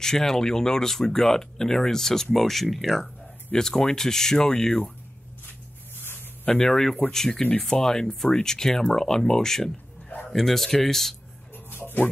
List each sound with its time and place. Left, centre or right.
0.0 s speech: centre
6.6 s speech: centre
11.5 s music: left